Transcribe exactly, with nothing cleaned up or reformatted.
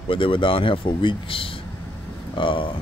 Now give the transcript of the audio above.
But they were down here for weeks. Uh,